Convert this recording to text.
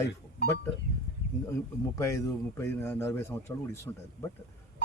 Life. But 35, 30, 40 సంవత్సరాలు కూడా ఇస్తుంటుంది. But.